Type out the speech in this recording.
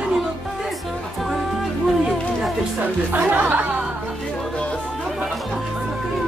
に乗って憧れとともにやってきたんです。そうです。